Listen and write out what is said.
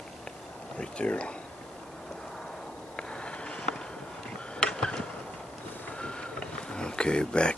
Right there. Okay, back.